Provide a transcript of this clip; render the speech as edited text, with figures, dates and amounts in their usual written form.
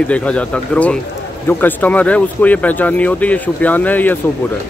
देखा जाता। जो कस्टमर है उसको ये पहचान नहीं होती ये शोपियान है या सोपोर है।